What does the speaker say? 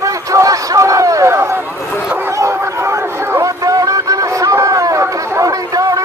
To the shore. Run down into the shore. Keep running down.